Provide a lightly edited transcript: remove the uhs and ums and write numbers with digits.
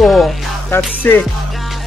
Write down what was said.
That's sick.